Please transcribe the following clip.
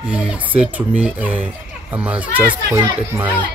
He said to me, I must just point at my